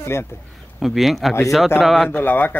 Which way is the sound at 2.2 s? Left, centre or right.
Left.